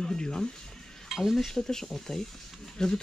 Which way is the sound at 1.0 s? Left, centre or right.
Centre.